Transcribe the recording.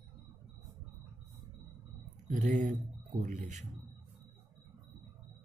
Rank correlation.